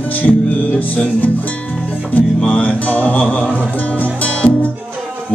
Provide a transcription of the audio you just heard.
You listen to my heart?